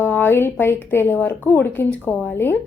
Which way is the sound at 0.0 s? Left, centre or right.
Left.